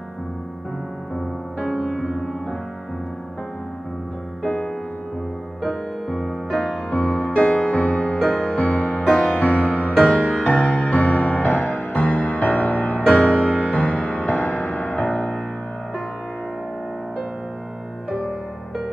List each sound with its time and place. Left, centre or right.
1.8 s music: centre
4.4 s music: centre
6.9 s music: left
8.2 s music: centre
8.5 s music: left